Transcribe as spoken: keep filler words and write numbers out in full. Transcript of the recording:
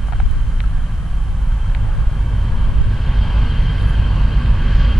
(no speech)